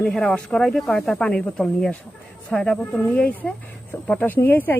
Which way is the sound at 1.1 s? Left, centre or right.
Centre.